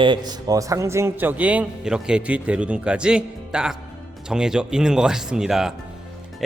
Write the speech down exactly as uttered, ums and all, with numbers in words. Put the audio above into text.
어, 상징적인 이렇게 뒷 대로등까지 딱 정해져 있는 것 같습니다.